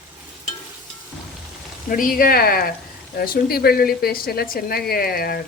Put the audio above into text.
ನೋಡಿ, ಈಗ ಶುಂಠಿ ಬೆಳ್ಳುಳ್ಳಿ ಪೇಸ್ಟ್ ಎಲ್ಲ ಚೆನ್ನಾಗಿ.